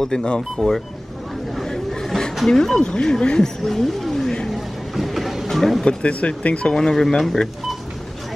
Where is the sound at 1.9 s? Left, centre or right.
Centre.